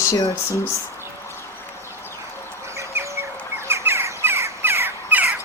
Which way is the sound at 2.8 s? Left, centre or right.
Right.